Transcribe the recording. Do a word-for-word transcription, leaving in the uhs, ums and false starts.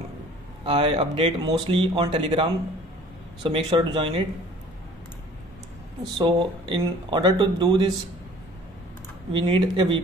I update mostly on Telegram, so make sure to join it. So in order to do this, we need a V